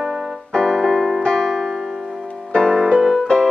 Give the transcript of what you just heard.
(no speech)